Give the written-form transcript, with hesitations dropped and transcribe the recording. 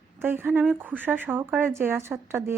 তো এখানে আমি খোসা সহকারে যে আচারটা দিয়ে